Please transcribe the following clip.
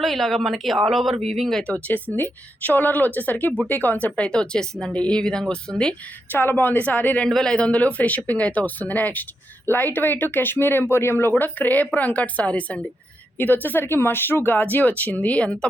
ఇలాగ మనకి all over weaving అయితే వచ్చేసింది. షోల్డర్లో వచ్చేసరికి బుట్టి కాన్సెప్ట్ అయితే వచ్చేసిందండి. ఈ విధంగా వస్తుంది. చాలా బాగుంది sorry. 2500 free shipping అయితే వస్తుంది. Next light weight Kashmir ఎంపోరియంలో కూడా క్రేప్ రంకట్ సారీస్ అండి. ఇది వచ్చేసరికి మష్రూ గాజీ వచ్చింది. ఎంత